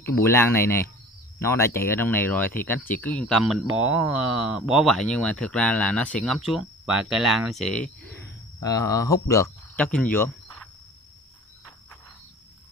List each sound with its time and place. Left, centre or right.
0.0 s speech: centre
3.6 s speech: right
3.9 s speech: centre